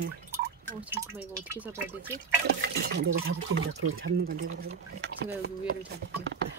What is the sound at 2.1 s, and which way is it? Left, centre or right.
Speech, right.